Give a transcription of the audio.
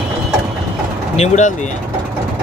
नींबू डाल दिए।